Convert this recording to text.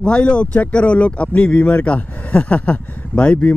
भाई लोग चेक करो लोग अपनी बीमर का। भाई।